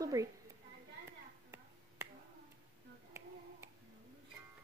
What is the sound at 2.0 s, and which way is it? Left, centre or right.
Finger snapping, centre.